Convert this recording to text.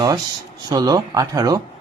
10, 16, 18।